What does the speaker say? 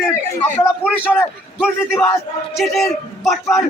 আপনারা পুলিশ হলে দুর্নীতিবাজ, চিটিং, বাটপার।